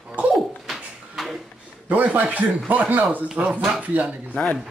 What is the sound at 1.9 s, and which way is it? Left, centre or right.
Speech, right.